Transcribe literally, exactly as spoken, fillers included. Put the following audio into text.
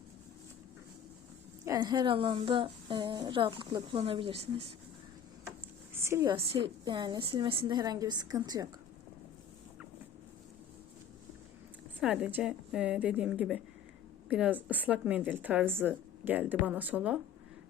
Yani her alanda e, rahatlıkla kullanabilirsiniz. Siliyor, sil, yani silmesinde herhangi bir sıkıntı yok. Sadece e, dediğim gibi biraz ıslak mendil tarzı geldi bana Solo.